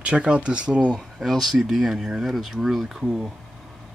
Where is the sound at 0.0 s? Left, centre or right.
Right.